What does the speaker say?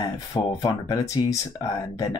for vulnerabilities, and then